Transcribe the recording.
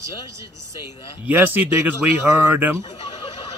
Judge didn't say that. Yes, he did, because we heard him.